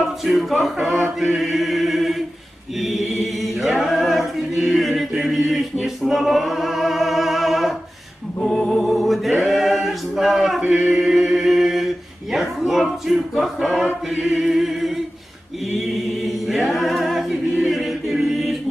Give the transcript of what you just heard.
Хлопців кохати, і як вірити в їхні слова, будеш знати, як хлопців кохати, і як вірити в їхні.